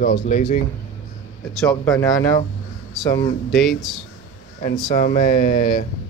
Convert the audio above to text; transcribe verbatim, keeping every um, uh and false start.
I was lazy. A chopped banana, some dates, and some uh,